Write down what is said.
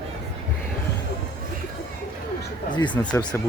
Звісно, це все.